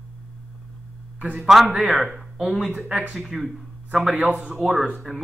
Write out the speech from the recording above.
Because if I'm there only to execute somebody else's orders and